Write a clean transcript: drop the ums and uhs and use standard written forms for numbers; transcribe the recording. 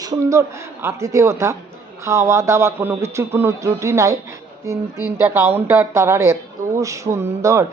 সুন্দর আতিথেয়তা, খাওয়া দাওয়া কোনো কিছু কোনো ত্রুটি নাই। তিনটা কাউন্টার তারার এত সুন্দর।